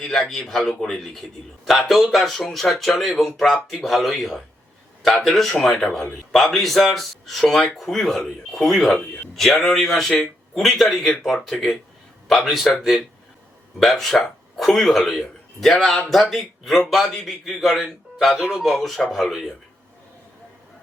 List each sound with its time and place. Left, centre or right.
0.0 s a man's voice: centre